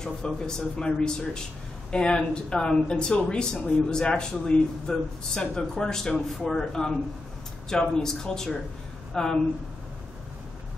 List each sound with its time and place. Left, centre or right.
0.0 s speech: centre